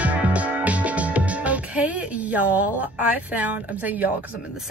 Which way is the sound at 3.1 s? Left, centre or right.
Right.